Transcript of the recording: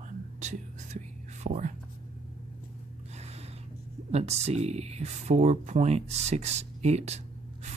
1, 2, 3, 4. Let's see, 4.68.